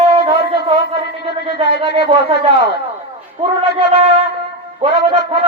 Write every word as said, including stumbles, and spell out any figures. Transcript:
ধৈর্য সহকারে নিজ নিজ জায়গা নিয়ে বসা যান। পুরুলিয়া জেলা বরাবাজার থানা।